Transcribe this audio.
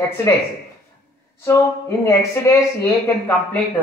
X days. So in X days A can complete.